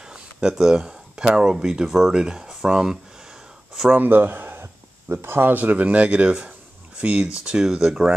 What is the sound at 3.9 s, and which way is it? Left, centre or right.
Speech, right.